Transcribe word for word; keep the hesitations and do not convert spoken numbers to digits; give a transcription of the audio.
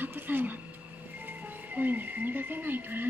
タコさんは恋に踏み出せないトラウ。